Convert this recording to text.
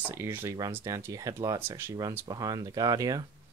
That usually runs down to your headlights actually runs behind the guard here.